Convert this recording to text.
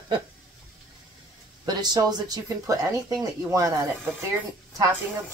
But it shows that you can put anything that you want on it. But their topping of